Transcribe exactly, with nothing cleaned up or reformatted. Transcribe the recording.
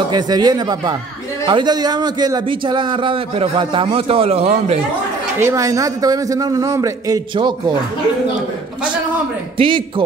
Lo que se viene, papá. Ahorita digamos que las bichas la han agarrado, pero faltamos todos los hombres. Imagínate, te voy a mencionar un nombre, el Choco. Faltan los hombres. Tico.